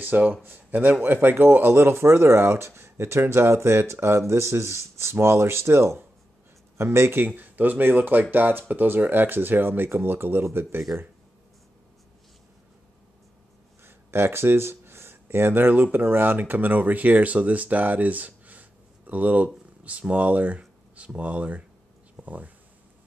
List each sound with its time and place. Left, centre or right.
0.0 s speech: right
7.2 s speech: right
13.8 s speech: right
22.1 s a sound: right